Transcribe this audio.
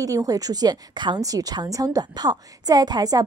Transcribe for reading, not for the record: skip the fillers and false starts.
定会出现扛起长枪短炮，在台下。